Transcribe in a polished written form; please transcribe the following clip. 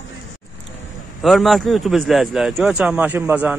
Hörmətli YouTube izləyiciləri, Göyçay maşın bazarının.